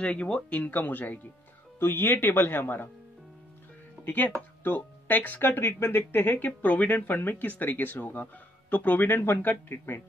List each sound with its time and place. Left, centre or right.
0.0 s speech: centre
4.0 s speech: left